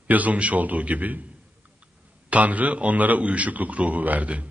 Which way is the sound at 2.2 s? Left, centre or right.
Right.